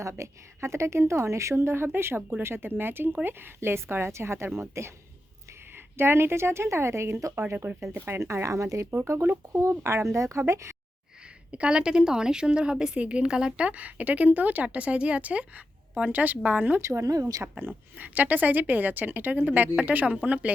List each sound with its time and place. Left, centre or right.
0.0 s a woman's voice: right
5.7 s a woman's voice: right
11.5 s a woman's voice: right
16.8 s a woman's voice: right
17.6 s speech: right